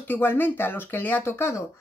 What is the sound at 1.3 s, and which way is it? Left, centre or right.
Speech, left.